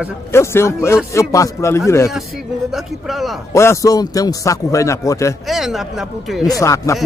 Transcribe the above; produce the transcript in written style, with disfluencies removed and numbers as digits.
Eu sei, eu passo por ali direto. A minha segunda daqui pra lá. Olha só, tem um saco velho na porta, é? É, na puteira. Um saco na